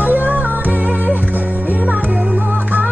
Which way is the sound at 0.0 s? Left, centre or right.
Right.